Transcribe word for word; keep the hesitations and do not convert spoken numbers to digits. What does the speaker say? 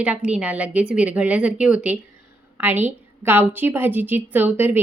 टाकली ना लगेच विरघळल्यासारखी होते आणि गावची भाजीची चव तर.